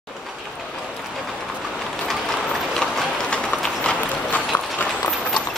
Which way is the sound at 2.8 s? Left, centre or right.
Centre.